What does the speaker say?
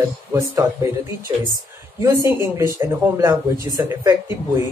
Was taught by the teachers. Using English and home language is an effective way.